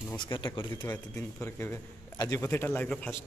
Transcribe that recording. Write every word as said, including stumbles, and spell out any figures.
ନମସ୍କାରଟା କରିଦେଇଥିବା ଏତେ ଦିନ ପରେ କେବେ। ଆଜି ବୋଧେ ଏଇଟା ଲାଇଫ୍ର ଫାଷ୍ଟ।